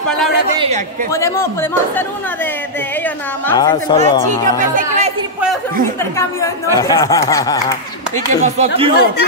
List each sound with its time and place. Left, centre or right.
1.1 s speech: centre
3.4 s speech: centre
4.6 s speech: right
6.1 s speech: centre
8.5 s speech: centre